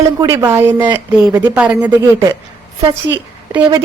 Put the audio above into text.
കൂടി വായെന്ന് രേവതി പറഞ്ഞത് കേട്ട് സച്ചി രേവതി.